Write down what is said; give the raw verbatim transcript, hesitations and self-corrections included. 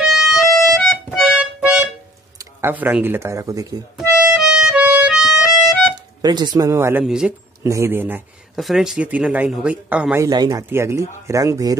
अब रंगीला तारा को देखिए फ्रेंड्स, इसमें हमें वाला म्यूजिक नहीं देना है। तो फ्रेंड्स ये तीनों लाइन हो गई। अब हमारी लाइन आती है अगली, रंग भेरू।